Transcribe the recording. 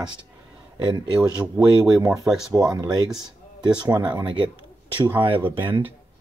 And it was just way, way more flexible on the legs. This one, when I get too high of a bend,